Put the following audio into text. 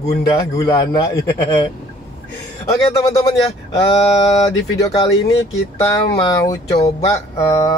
Gundah Gulana ya. Oke teman-teman ya, di video kali ini kita mau coba